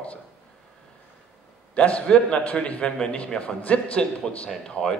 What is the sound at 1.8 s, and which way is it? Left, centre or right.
A man's voice, left.